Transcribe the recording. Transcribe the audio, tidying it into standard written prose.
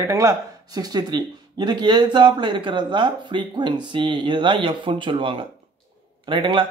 ரைட்டுங்களா? 63. இதுக்கு எதிர்த்தாப்புல இருக்கிறது தான் ஃப்ரீக்குவென்சி, இதுதான் எஃப்னு சொல்லுவாங்க. ரைட்டுங்களா?